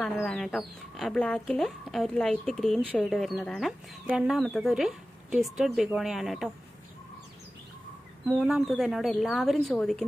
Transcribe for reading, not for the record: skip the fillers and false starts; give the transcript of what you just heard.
കാണുന്നതാണ് കേട്ടോ. ബ്ലാക്കിൽ ഒരു light green shade വരുന്നതാണ്. രണ്ടാമത്തത് ഒരു ട്വിസ്റ്റഡ് ബിഗോണിയാണ് കേട്ടോ. മൂന്നാമത്തത് എന്നോട് എല്ലാവരും ചോദിക്കുന്ന